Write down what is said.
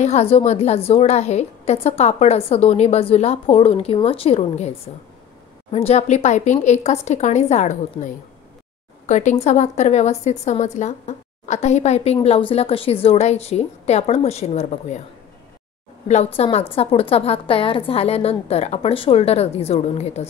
हा जो मधला जोड आहे त्याचं कापड असं दोन्ही बाजूला फोडून किंवा चिरून घ्यायचं, म्हणजे आपली पायपिंग एकाच ठिकाणी जाड होत नाही. कटिंगचा भाग तर व्यवस्थित समजला. आता ही पायपिंग ब्लाऊजला कशी जोडायची ते आपण मशीनवर बघूया. ब्लाऊजचा मागचा पुढचा भाग तयार झाल्यानंतर आपण शोल्डर आधी जोडून घेत असतो.